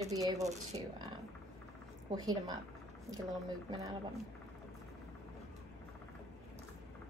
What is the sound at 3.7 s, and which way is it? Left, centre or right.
Speech, centre.